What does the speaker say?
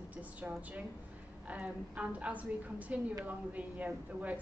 Discharging. And as we continue along the works